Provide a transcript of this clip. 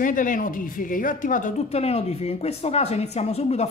Le notifiche, io ho attivato tutte le notifiche, in questo caso iniziamo subito a